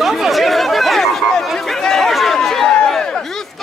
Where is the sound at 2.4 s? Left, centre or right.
Centre.